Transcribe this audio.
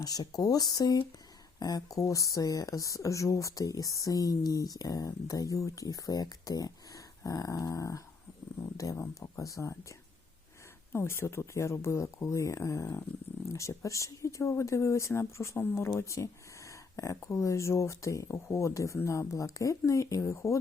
Наші коси. Коси з жовтий і синій дають ефекти. Ну, де вам показати? Ну, ось тут я робила, коли ще перше відео ви дивилися на прошлому році, коли жовтий уходив на блакитний і виходив.